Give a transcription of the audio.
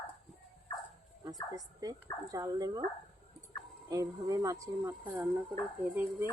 আস্তে আস্তে জাল দেব। এইভাবে মাছের মাথা রান্না করে খেয়ে দেখবে।